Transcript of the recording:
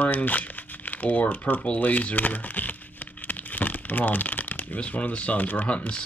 Orange or purple laser. Come on, give us one of the suns. We're hunting.